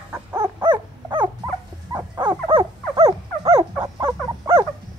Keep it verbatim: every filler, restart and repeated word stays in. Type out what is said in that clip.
(no speech)